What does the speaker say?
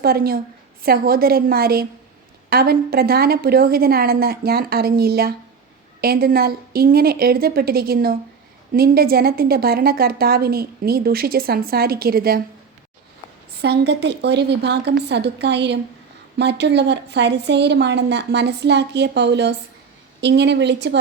പറഞ്ഞു, സഹോദരന്മാരെ, അവൻ പ്രധാന പുരോഹിതനാണെന്ന് ഞാൻ അറിഞ്ഞില്ല. എന്തെന്നാൽ ഇങ്ങനെ എഴുതപ്പെട്ടിരിക്കുന്നു, നിന്റെ ജനത്തിന്റെ ഭരണകർത്താവിനെ നീ ദുഷിച്ച് സംസാരിക്കരുത്. സംഘത്തിൽ ഒരു വിഭാഗം സദുക്കായരും മറ്റുള്ളവർ ഫരിസേയരുമാണെന്ന് മനസ്സിലാക്കിയ പൗലോസ് ഇങ്ങനെ വിളിച്ചു.